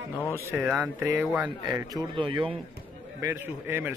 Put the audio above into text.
No se dan tregua el Churdo John versus Emerson.